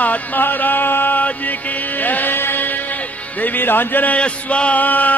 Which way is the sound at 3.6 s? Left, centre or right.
Left.